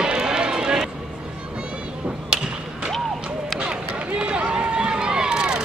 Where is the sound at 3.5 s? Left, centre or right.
Right.